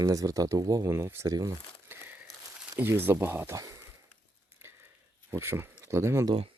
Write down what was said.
Не звертати увагу, але все рівно їх забагато. В общем, кладемо до.